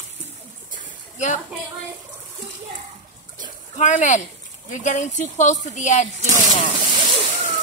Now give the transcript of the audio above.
Yep. Carmen, you're getting too close to the edge doing that.